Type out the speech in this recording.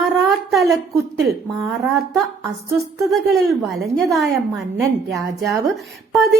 മാറാത്തലക്കുത്തിൽ, മാറാത്ത അസ്വസ്ഥതകളിൽ വലഞ്ഞതായ മന്നൻ രാജാവ്.